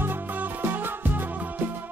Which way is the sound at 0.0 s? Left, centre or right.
Right.